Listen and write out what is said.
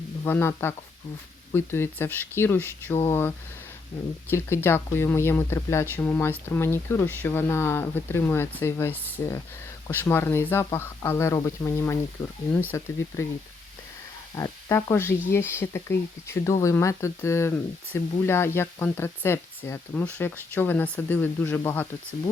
Вона так впитується в шкіру, що тільки дякую моєму терплячому майстру манікюру, що вона витримує цей весь кошмарний запах, але робить мені манікюр. Інуся, тобі привіт. Також є ще такий чудовий метод цибуля як контрацепція, тому що якщо ви насадили дуже багато цибулі,